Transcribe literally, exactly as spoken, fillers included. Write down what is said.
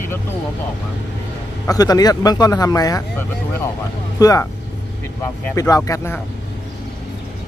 ที่รถตู้เขาบอกมา ก็คือตอนนี้เบื้องต้นจะทำไงฮะ เปิดประตูให้ออกก่อน เพื่อ ปิดวาล์วแก๊ส ปิดวาล์วแก๊สนะฮะ